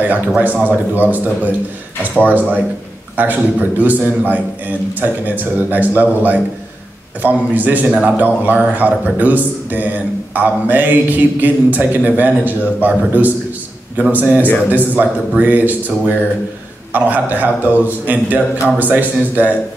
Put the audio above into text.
I can write songs, I can do all this stuff, but as far as like actually producing, like, and taking it to the next level, like if I'm a musician and I don't learn how to produce, then I may keep getting taken advantage of by producers. You know what I'm saying? Yeah. So this is like the bridge to where I don't have to have those in-depth conversations that